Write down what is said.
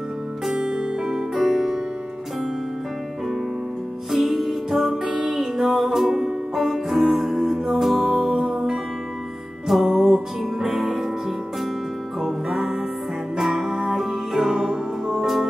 瞳の奥のときめき壊さないよ。